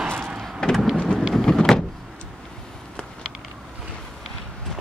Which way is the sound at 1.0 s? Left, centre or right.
Centre.